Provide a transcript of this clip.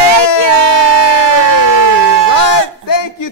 Thank you. Right? Thank you.